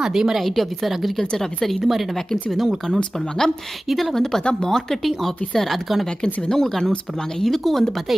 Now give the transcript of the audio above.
அதே மாதிரி ID officer, agriculture officer இது மாதிரியான வேகன்சி வந்து உங்களுக்கு அனௌன்ஸ் பண்ணுவாங்க. இதில் வந்து பார்த்தா மார்க்கெட்டிங் ஆஃபீஸர் அதுக்கான வேகன்சி வந்து உங்களுக்கு அனௌன்ஸ் பண்ணுவாங்க. இதுக்கும் வந்து பார்த்தா.